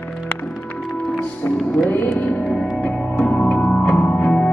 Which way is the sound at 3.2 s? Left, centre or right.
Left.